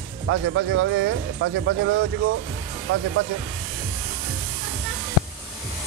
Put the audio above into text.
Espacio, espacio, Gabriel, ¿eh? Espacio, espacio los dos, chicos. Espacio, espacio.